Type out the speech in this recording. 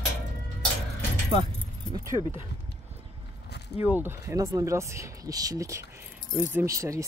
Bak ötüyor bir de. İyi oldu. En azından biraz yeşillik özlemişler.